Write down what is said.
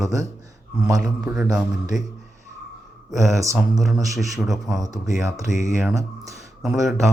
അത് മലമ്പുഴ ഡാമിന്റെ സംഭരണശേഷിയുടെ ഭാഗത്തൂടെ യാത്ര ചെയ്യുകയാണ്. നമ്മൾ.